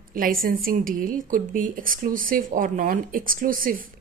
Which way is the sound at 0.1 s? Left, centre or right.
Right.